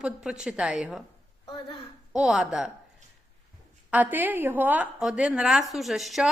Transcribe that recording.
Прочитай його. Ода. Ода. А ти його один раз уже що?